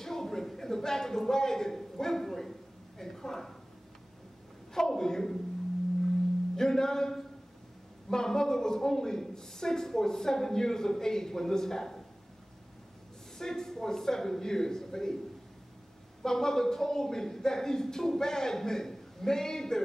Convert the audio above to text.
Children in the back of the wagon whimpering and crying. How old are you? You're 9? My mother was only 6 or 7 years of age when this happened. 6 or 7 years of age. My mother told me that these two bad men made their